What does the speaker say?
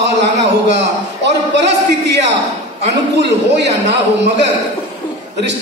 लाना होगा और परिस्थितियां अनुकूल हो या ना हो, मगर।